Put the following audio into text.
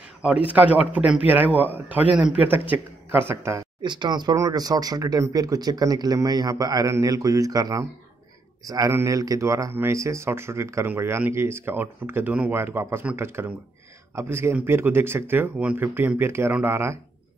और इसका जो आउटपुट एम्पियर है वो 1000 एम्पियर तक चेक कर सकता है। इस ट्रांसफार्मर के short circuit ampere को चेक करने के लिए मैं यहाँ पर आयरन नेल को यूज कर रहा हूँ। इस आयरन नेल के द्वारा मैं इसे शॉर्ट सर्किट करूँगा, यानी कि इसके आउटपुट के दोनों वायर को आपस में टच करूँगा। आप इसके एम्पियर को देख सकते हो, 150 एम्पियर के अराउंड आ रहा है।